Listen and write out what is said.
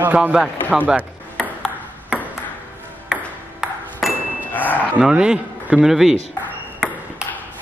Come back, come back. No niin, 10-5.